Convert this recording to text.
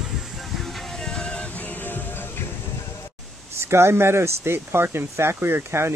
Sky Meadows State Park in Fauquier County.